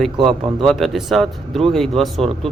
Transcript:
Клапан 2,50, другий 2,40. Тут.